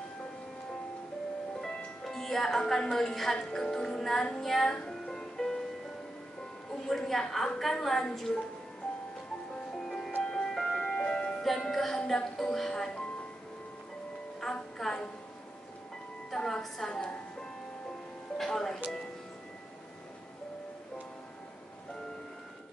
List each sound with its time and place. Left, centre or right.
1.6 s music: centre
6.7 s a woman's voice: centre
9.7 s music: centre
11.4 s a woman's voice: centre
14.4 s music: centre
16.3 s a woman's voice: centre